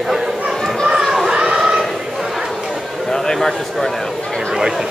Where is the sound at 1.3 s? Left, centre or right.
Right.